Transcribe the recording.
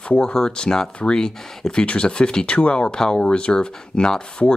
Hertz, not 3. It features a 52-hour power reserve, not 40.